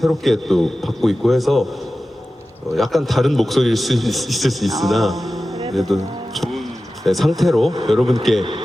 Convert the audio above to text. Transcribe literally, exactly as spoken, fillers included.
새롭게 또 받고 있고 해서 어, 약간 다른 목소리일 수 있- 있을 수 있으나 그래도 좋은 네, 상태로 여러분께.